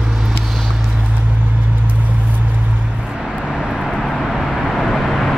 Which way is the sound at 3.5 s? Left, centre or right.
Centre.